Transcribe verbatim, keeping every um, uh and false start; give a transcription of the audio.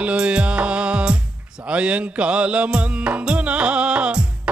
హల్లెలూయా. సాయంకాలమందున.